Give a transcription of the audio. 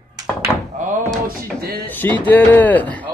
Oh, she did it. She did it.